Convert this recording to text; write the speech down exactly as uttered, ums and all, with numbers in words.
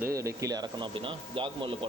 அப்படியே கீழே இறக்கணும் அப்படின்னா ஜாக் மோடில்.